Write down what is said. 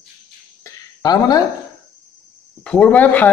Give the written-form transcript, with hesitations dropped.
তাৰমানে 4 বাই 5।